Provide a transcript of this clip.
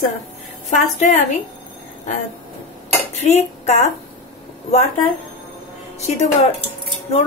ফার্স্টে আমি 3 cup water সিদ্ধ।